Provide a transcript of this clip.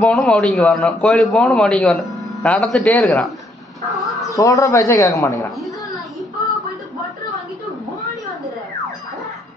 போகணும், மறுபடியும் இங்கே வரணும், கோயிலுக்கு போகணும், மறுபடியும் இங்கே வரணும், நடந்துகிட்டே இருக்கிறான். சொல்கிற பேச்சே கேட்க மாட்டேங்கிறான். நான் இப்போ போயிட்டு பட்டர் வாங்கிட்டு ஓடி வந்துடுறேன்.